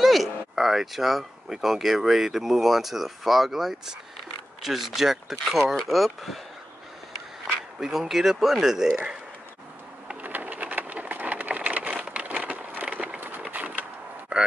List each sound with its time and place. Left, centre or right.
0.0 s speech: centre
7.8 s speech: centre
10.2 s sewing machine: right
11.9 s a sound: centre